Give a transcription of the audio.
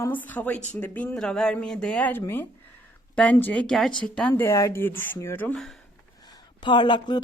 Hava içinde 1000 lira vermeye değer mi? Bence gerçekten değer diye düşünüyorum. Parlaklığı